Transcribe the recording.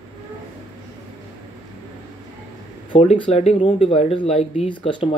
Folding sliding room dividers like these customized.